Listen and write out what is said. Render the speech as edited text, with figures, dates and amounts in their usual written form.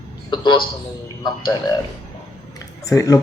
ದೋಸ್ತ್ ಅಂದ್ರೆ ನಂಬ್ತಾ ಇಲ್ಲ ಯಾರು. ಸರಿ.